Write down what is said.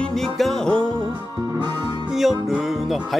に顔。夜の。